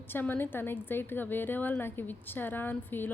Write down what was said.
ఇచ్చామని తను ఎగ్జైట్గా, వేరే వాళ్ళు నాకు ఇవి ఇచ్చారా అని ఫీల్.